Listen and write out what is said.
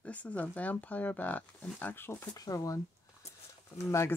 This is a vampire bat, an actual picture of one. From